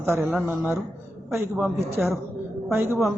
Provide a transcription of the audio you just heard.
వెళ్ళండి అన్నారు. పైకి పంపించారు. పైకి.